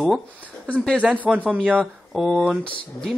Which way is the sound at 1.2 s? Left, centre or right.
Right.